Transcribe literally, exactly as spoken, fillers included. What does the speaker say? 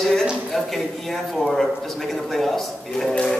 F K E N for just making the playoffs. Yeah.